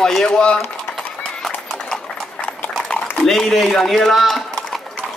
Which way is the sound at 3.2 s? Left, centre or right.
Centre.